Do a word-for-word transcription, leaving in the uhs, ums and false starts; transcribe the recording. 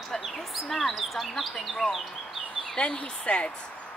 But this man has done nothing wrong. Then he said,